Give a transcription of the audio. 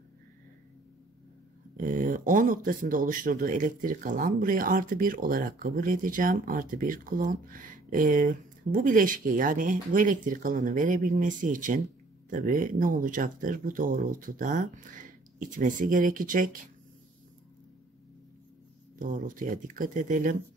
O noktasında oluşturduğu elektrik alan, burayı artı 1 olarak kabul edeceğim. Artı 1 kulon. Bu bileşke, yani bu elektrik alanı verebilmesi için tabii ne olacaktır? Bu doğrultuda itmesi gerekecek. Doğrultuya dikkat edelim.